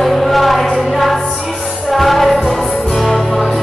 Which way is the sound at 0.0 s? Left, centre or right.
Centre.